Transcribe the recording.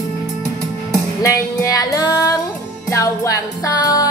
Này nhà lớn lầu Hoàng Sa.